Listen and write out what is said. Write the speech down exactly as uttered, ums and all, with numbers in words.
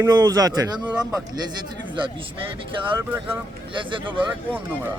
Olan o zaten. Önemli olan bak lezzeti de güzel. Pişmeyi bir kenara bırakalım. Lezzet olarak on numara.